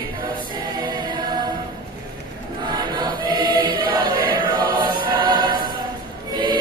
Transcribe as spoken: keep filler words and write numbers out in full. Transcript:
Sea. Manojito de rosas.